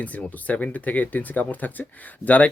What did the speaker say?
ইঞ্চির মতো, 70 থেকে 80 ইঞ্চি কাপড় থাকছে। যারা।